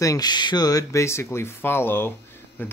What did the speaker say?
Thing should basically follow the